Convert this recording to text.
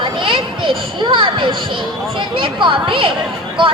দেশি হবে সেই ছেলে কবে?